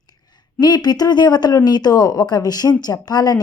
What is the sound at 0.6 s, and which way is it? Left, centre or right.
Speech, left.